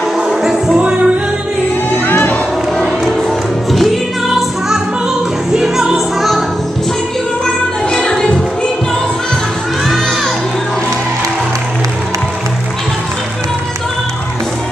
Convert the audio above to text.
Before you really need it. He knows how to move you. He knows how to take you around the enemy. He knows how to hide you in the comfort of his arms.